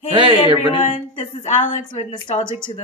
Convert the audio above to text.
Hey everyone, this is Alex with Nostalgic to the